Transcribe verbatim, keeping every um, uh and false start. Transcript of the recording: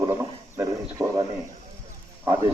నిర్వహించుకోవాలని ఆదేశించారు.